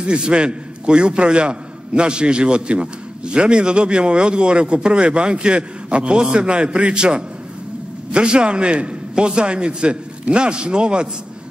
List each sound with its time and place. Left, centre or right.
0.0 s a man's voice: right